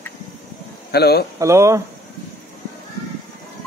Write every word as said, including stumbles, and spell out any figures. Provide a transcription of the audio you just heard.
Hello. Hello.